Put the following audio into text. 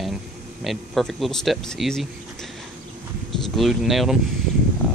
And made perfect little steps, easy. Just glued and nailed them.